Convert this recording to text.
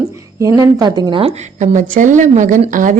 என்னன்னு பார்த்தீங்கன்னா, நம்ம செல்ல மகன் ஆதி.